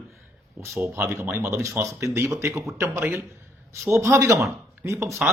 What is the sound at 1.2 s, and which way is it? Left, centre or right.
Speech, right.